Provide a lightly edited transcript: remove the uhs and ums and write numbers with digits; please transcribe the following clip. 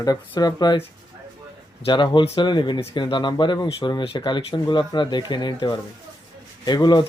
এটা খুচরা প্রাইস। যারা হোলসেলে নেবেন, স্ক্রিনে দেওয়া নাম্বার এবং শোরুমে এসে কালেকশনগুলো আপনারা দেখে নিতে পারবেন। এগুলো।